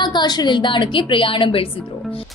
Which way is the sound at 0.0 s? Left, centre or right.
Left.